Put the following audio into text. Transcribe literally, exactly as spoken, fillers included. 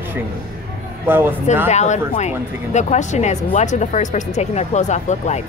But I was It's a valid not the first point. one taking The question is, what did the first person taking their clothes off look like?